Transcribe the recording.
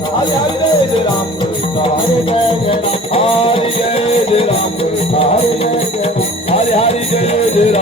Hari Hari Jai Jai Ram Krishna Hari Jai Jai Ram Hari Jai Jai Ram Krishna Hari Jai Jai Ram Hari Hari Jai Jai.